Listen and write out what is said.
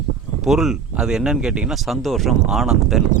பொருள் அது என்னன்னு கேட்டிங்கன்னா சந்தோஷம், ஆனந்தன்.